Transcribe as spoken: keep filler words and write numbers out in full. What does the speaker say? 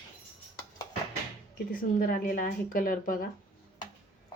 किती सुंदर आलेला आहे कलर बघा.